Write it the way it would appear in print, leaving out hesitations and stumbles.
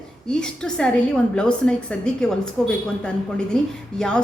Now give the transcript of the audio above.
ಇಷ್ಟು ಸ್ಯಾರಿಲಿ ಒಂದು ಬ್ಲೌಸ್ನ ಈಗ ಸದ್ಯಕ್ಕೆ ಹೊಲ್ಸ್ಕೋಬೇಕು ಅಂತ ಅಂದ್ಕೊಂಡಿದ್ದೀನಿ. ಯಾವ